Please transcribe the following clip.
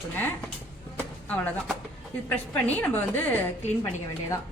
அவ்வளோதான். இது ப்ரெஷ் பண்ணி நம்ம வந்து க்ளீன் பண்ணிக்க வேண்டியதான்.